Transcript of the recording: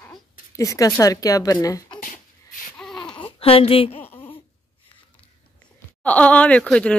इसका सर क्या बना है। हाँ जी, आ वेखो इधर।